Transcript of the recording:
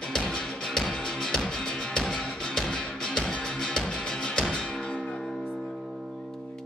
(no speech)